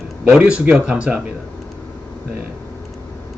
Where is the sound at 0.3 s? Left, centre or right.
Centre.